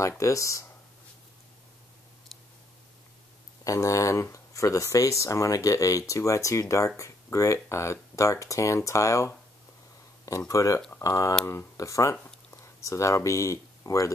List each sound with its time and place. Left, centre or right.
0.2 s speech: left
3.6 s speech: left
10.5 s speech: left